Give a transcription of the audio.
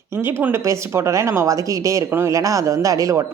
இஞ்சி பூண்டு பேஸ்ட் போட்டோன்னே நம்ம வதக்கிக்கிட்டே இருக்கணும். இல்லைனா அது வந்து அடியில்.